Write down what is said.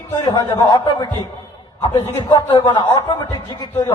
তৈরি হয়ে যাবে অটোমেটিক। আপনি জিকির করতে হবে না, অটোমেটিক জিকির তৈরি।